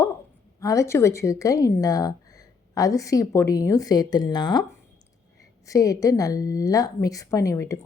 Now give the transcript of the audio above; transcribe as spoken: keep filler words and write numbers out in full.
அரைச்சி வச்சுருக்க இந்த அரிசி பொடியும் சேர்த்துடலாம். சேர்த்து நல்லா மிக்ஸ் பண்ணி விட்டு.